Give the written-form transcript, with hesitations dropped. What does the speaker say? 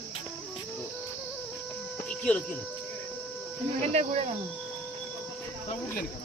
কি হলো, কি হলো? এখানটায় ঘুরে গেল। উঠলেন কেন?